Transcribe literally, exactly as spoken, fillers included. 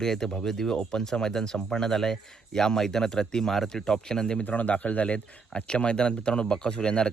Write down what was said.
येथे भव्य दिव्य ओपनचं मैदान संपन्न झालं आहे. या मैदानात रती, मारुती, टॉपचे नंदी मित्रांनो दाखल झाले आहेत. आजच्या मैदानात मित्रांनो बकासूर येणार.